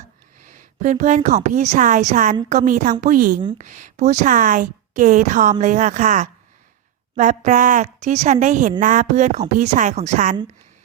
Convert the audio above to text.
เพื่อนๆของพี่ชายฉันก็มีทั้งผู้หญิง ผู้ชาย เกย์ทอมเลยค่ะ แวบแรกที่ฉันได้เห็นหน้าเพื่อนของพี่ชายของฉัน